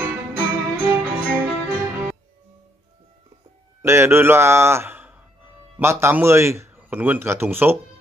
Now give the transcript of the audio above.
Đây là đôi loa bass 80 còn nguyên cả thùng xốp.